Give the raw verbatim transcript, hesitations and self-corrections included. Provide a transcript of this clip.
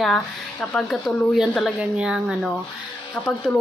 Kapag katuluyan talaga niyang ano, kapag tuluyan.